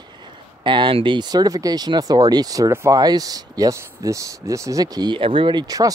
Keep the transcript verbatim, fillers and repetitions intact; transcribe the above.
And the certification authority certifies, yes, this, this is a key. Everybody trusts.